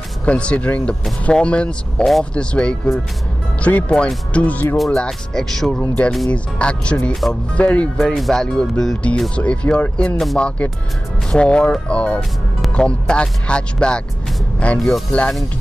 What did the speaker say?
Considering the performance of this vehicle, 3.20 lakhs ex-showroom Delhi is actually a very, very valuable deal. So if you're in the market for a compact hatchback and you're planning to